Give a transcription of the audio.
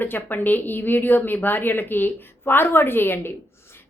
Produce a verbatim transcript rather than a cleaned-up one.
చెప్పండి. ఈ వీడియో మీ భార్యలకి ఫార్వర్డ్ చేయండి.